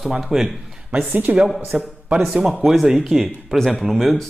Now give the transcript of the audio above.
Acostumado com ele. Mas se aparecer uma coisa aí que, por exemplo, no meu